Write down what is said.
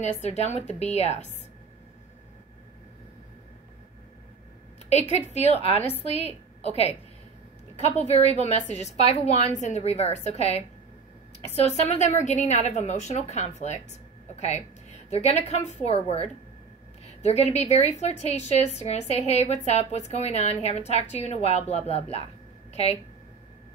They're done with the BS. It could feel, honestly, okay, a couple variable messages. Five of Wands in the reverse, okay? So some of them are getting out of emotional conflict, okay? They're going to come forward. They're going to be very flirtatious. They're going to say, hey, what's up? What's going on? Haven't talked to you in a while, blah, blah, blah, okay?